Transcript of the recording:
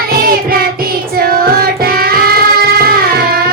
ప్రతి చోట.